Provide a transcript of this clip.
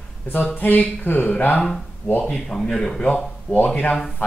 그래서 take랑 walk이 병렬이고요. walk이랑.